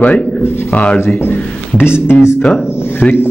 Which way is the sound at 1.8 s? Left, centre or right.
Left.